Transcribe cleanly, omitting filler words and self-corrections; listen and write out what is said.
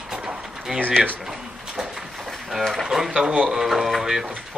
Неизвестно. Кроме того, это